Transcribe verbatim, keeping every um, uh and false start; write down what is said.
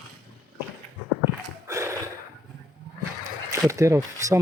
Квартира в самому.